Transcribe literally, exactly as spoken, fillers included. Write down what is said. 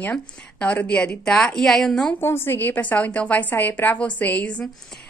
Na hora de editar. E aí eu não consegui, pessoal, então vai sair pra vocês.